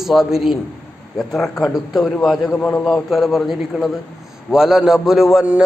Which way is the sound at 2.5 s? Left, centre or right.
Centre.